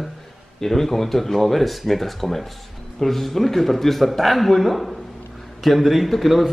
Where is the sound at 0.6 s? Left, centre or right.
Centre.